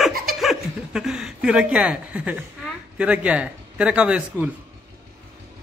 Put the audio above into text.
तेरा क्या है? तेरा क्या है? तेरा कब है स्कूल?